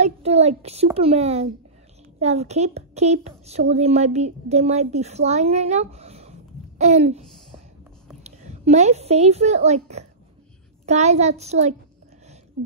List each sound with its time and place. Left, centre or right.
0.0 s a woman's voice: centre
8.5 s a woman's voice: right